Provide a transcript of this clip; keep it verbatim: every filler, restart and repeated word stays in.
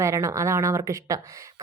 വരണം, അതാണ് അവർക്കിഷ്ടം.